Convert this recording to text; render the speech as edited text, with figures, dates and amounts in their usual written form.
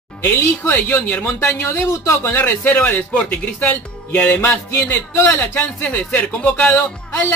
El hijo de Johnnier Montaño debutó con la reserva de Sporting Cristal y además tiene todas las chances de ser convocado a la